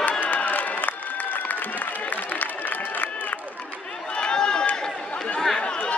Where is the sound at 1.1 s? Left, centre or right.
Left.